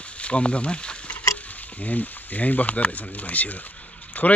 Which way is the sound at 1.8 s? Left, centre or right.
Left.